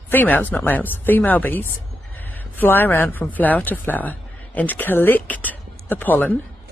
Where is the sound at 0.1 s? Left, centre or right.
Left.